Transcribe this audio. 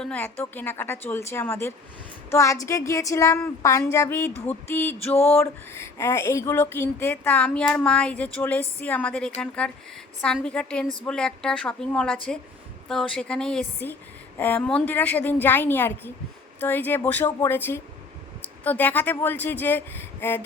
জন্য এত কেনাকাটা চলছে আমাদের। তো আজকে গিয়েছিলাম পাঞ্জাবি, ধুতি, জোড় এইগুলো কিনতে। তা আমি আর মা এই যে চলে এসেছি আমাদের এখানকার সানভিকা টেন্স বলে একটা শপিং মল আছে, তো সেখানেই এসেছি। মন্দিরা সেদিন যায়নি আর কি। তো এই যে বসেও পড়েছি। তো দেখাতে বলছি যে।